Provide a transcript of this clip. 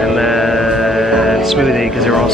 And then smoothie, because they were all